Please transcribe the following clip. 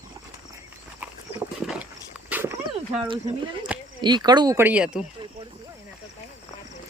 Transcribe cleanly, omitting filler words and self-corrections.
ઈ કડવું કડી હતું.